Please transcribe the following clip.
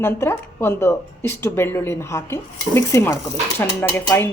ನಂತರ ಒಂದು ಇಷ್ಟು ಬೆಳ್ಳುಳ್ಳಿನ ಹಾಕಿ ಮಿಕ್ಸಿ ಮಾಡ್ಕೋಬೇಕು ಚೆನ್ನಾಗಿ ಫೈನ್.